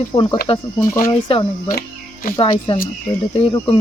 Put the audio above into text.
Phone করতেছে, phone করা হয়েছে অনেকবার, কিন্তু আইসে না। তো এটা তো এরকম।